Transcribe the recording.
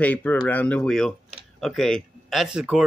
Paper around the wheel. Okay, that's the core.